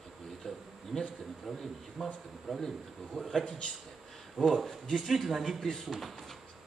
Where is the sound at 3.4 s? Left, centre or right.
Centre.